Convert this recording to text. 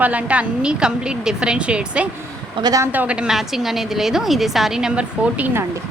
చెప్పాలంటే అన్నీ complete different షేడ్సే, ఒకదాంతో ఒకటి మ్యాచింగ్ అనేది లేదు. ఇది శారీ నెంబర్ 14 అండి.